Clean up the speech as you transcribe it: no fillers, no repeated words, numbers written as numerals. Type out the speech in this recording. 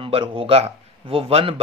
Number होगा वो 1।